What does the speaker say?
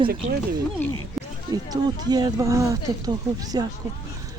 І тут є багато того всякого.